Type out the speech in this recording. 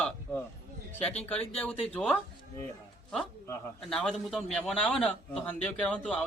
હા. સેટિંગ કરી જ દેવું તે જો. એ હા. હા. હા હા. ના હોય તો હું તમને મહેમાન આવે ને તો હંદેવ કહેવાનું તો.